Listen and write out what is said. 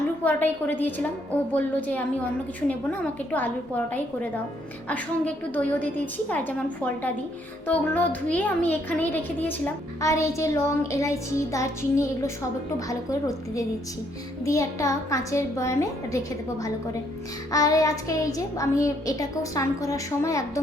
আলুর পরোটাই করে দিয়েছিলাম। ও বলল যে আমি অন্য কিছু নেবো না, আমাকে একটু আলুর পরোটাই করে দাও, আর সঙ্গে একটু দইও দিয়ে দিয়েছি, আর যেমন ফলটা দিই। তো ওগুলো ধুয়ে আমি এখানেই রেখে দিয়েছিলাম। আর এই যে লং, এলাইচি, দারচিনি এগুলো সব একটু ভালো করে রোদ দিয়ে দিচ্ছি, দিয়ে একটা কাঁচের বয়ামে রেখে দেবো ভালো করে। আর আজকে এই যে আমি এটাকেও স্নান করার সময় একদম।